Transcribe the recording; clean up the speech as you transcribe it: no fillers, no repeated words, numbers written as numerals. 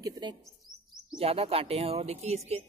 कितने ज़्यादा कांटे हैं। और देखिए इसके।